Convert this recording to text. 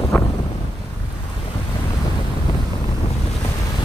(no speech)